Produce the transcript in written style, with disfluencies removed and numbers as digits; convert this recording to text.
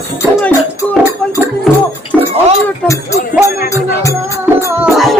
ఎక్కువ పలుకుతున్నావు.